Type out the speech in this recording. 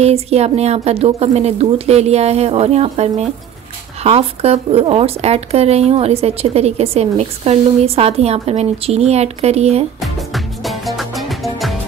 इसकी आपने यहाँ पर 2 कप मैंने दूध ले लिया है और यहाँ पर मैं half cup oats add कर रही हूँ और इसे अच्छे तरीके से मिक्स कर लूँगी। साथ ही यहाँ पर मैंने चीनी ऐड करी है।